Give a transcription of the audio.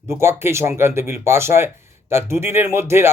দুকক্ষেই সংক্রান্ত বিল পাশ হয়। তার দুদিনের মধ্যে।